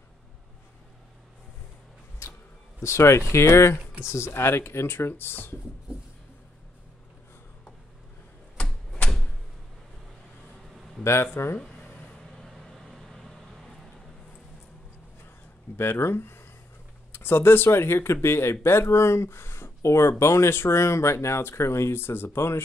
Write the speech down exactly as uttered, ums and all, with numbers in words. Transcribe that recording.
This right here, this is attic entrance. Bathroom. Bedroom. So this right here could be a bedroom or bonus room. Right now it's currently used as a bonus